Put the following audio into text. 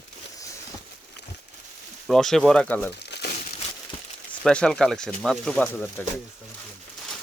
রসে ভরা colour, special collection, মাত্র 5000 টাকা।